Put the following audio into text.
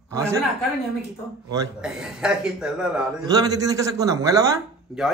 Ah, ¿sí? La cara ya me quitó. Oye. Ya quité el dolor. Tú también te tienes que sacar una muela, ¿va? Yo.